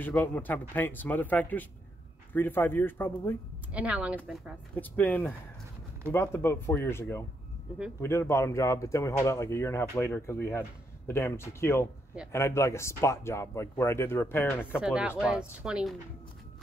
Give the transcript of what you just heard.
The boat and what type of paint and some other factors, 3 to 5 years probably. And how long has it been for us? It's been, we bought the boat 4 years ago. We did a bottom job, but then we hauled out like a year and a half later because we had the damage to keel. Yeah. And I did like a spot job, like where I did the repair and a couple other spots. That was